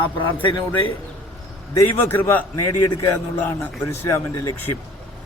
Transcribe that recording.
ആ പ്രാർത്ഥനയോടെ ദൈവകൃപ നേടിയെടുക്കുക എന്നുള്ളതാണ് ഒരു ഇസ്ലാമിന്റെ ലക്ഷ്യം.